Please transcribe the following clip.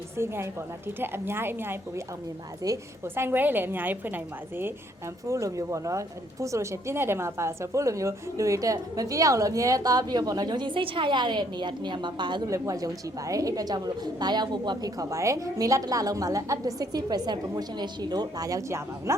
ဆေးခန်းပေါ့နော်ဒီထက်အများကြီးအများကြီးပိုပြီးအောင်မြင်ပါစေ။ဟိုဆိုင်ခွဲတွေလည်းအများကြီးဖွင့်နိုင်ပါစေ။ဖူးလိုမျိုးပေါ့နော်ဖူးဆိုလို့ရှိရင်ပြင်းတဲ့တဲမှာပါဆိုဖူးလိုမျိုးလူတွေတက်မပြေးအောင်လို့အမြဲသားပြီးတော့ပေါ့နော်ယုံကြည်စိတ်ချရတဲ့နေရာတနေရာမှာပါလို့လည်းဖူးကယုံကြည်ပါတယ်အဲ့အတွက်ကြောင့်မလို့လာရောက်ဖို့ဖူးကဖိတ်ခေါ်ပါတယ်မေလတစ်လလုံးမှာလည်း up to 60% promotion လေးရှိလို့လာရောက်ကြပါဦးနော်။